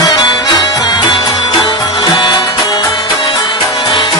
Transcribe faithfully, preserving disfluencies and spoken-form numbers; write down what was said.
(no speech)